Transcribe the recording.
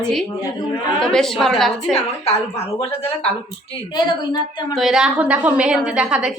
তো বেশ ভালো লাগছে। কালো ভালোবাসা যারা কালো কুষ্টি। তো এরা এখন দেখো মেহেন্দি দেখা দেখি।